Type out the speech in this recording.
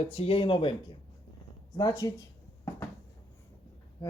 Цієї новинки. Значить,